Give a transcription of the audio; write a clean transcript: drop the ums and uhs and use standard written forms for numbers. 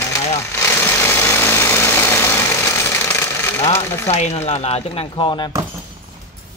Thấy không? Đó, nó xoay nên là chức năng khô nè.